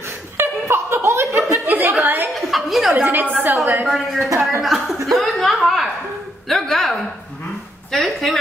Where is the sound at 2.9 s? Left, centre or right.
Right.